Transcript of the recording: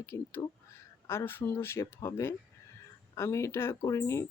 কিন্তু আরও সুন্দর শেপ হবে। আমি এটা করিনি।